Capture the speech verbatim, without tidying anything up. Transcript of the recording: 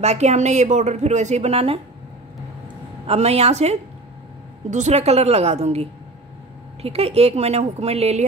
बाकी हमने ये बॉर्डर फिर वैसे ही बनाना है। अब मैं यहाँ से दूसरा कलर लगा दूंगी, ठीक है। एक मैंने हुक में ले लिया।